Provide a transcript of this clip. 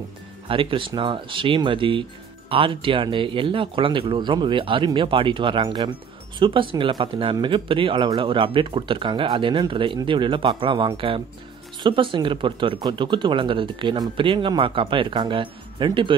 ஹரிகிருஷ்ணா, ஸ்ரீமதி, ஆதித்யான்னு எல்லா குழந்தைகளும் ரொம்பவே அருமையாக பாடிட்டு வர்றாங்க. சூப்பர் சிங்கரில் பார்த்தீங்கன்னா மிகப்பெரிய அளவில் ஒரு அப்டேட் கொடுத்துருக்காங்க. அது என்னன்றதை இந்த வீடியோவில் பார்க்கலாம் வாங்க. சூப்பர் சிங்கரை பொறுத்த வரைக்கும் தொகுத்து வழங்குறதுக்கு நம்ம பிரியங்கா மாகாபா இருக்காங்க. ரெண்டு பேரும்.